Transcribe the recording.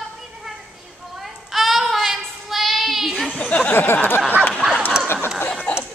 Help me to heaven thee, boy. Oh, I am slain!